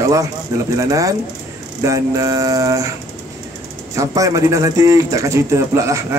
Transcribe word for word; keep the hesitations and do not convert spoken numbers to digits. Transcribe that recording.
InsyaAllah dalam perjalanan dan uh, sampai Madinah nanti kita akan cerita pula lah.